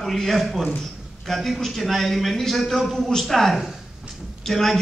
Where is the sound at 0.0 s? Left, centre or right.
Centre.